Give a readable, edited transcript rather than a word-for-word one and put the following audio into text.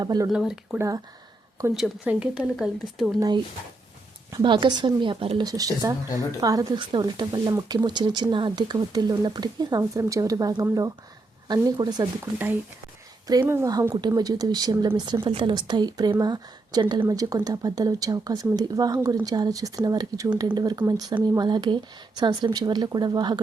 వ్యాపారాలు ఉన్న వారికి కూడా కొంచెం సంకేతాలు కనిపిస్తూ ఉన్నాయి. భాగస్వామ్య వ్యాపారంలో సుష్టత, పారదర్శకత ఉండటం వల్ల ముఖ్యము. చిన్న చిన్న ఆర్థిక ఒత్తిళ్లు ఉన్నప్పటికీ సంవత్సరం చివరి భాగంలో అన్నీ కూడా సర్దుకుంటాయి. ప్రేమ వివాహం, కుటుంబ జీవిత విషయంలో మిశ్రమ ఫలితాలు వస్తాయి. ప్రేమ జంటల మధ్య కొంత అబద్ధాలు వచ్చే అవకాశం ఉంది. వివాహం గురించి ఆలోచిస్తున్న వారికి జూన్ 2 వరకు మంచి సమయం. అలాగే సంవత్సరం చివరిలో కూడా వివాహ.